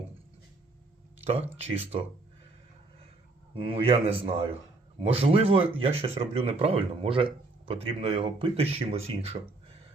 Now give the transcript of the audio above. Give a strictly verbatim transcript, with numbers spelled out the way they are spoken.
Так, чисто. Ну, я не знаю. Можливо, я щось роблю неправильно, може, потрібно його пити з чимось іншим.